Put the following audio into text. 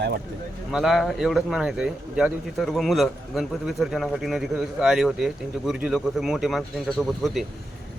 काय वाटतंय? मला एवढंच म्हणायचं आहे, ज्या दिवशी सर्व मुलं गणपती विसर्जनासाठी नदीकडे आले होते, त्यांचे गुरुजी लोक, मोठे माणसं त्यांच्यासोबत होते.